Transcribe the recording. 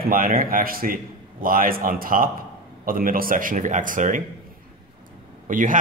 Minor actually lies on top of the middle section of your axillary. What you